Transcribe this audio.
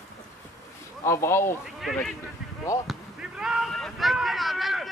Aber war auch berechtigt. Ja.